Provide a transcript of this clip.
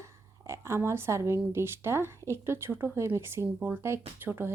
আমার সার্ভিং ডিশটা একটু ছোট হয়ে, মিক্সিং বোলটা একটু ছোট হয়ে।